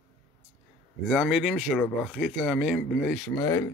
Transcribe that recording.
וזה המילים שלו, באחרית הימים בני ישמעאל.